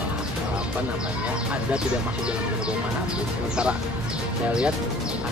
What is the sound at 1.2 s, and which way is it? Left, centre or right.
Speech, centre.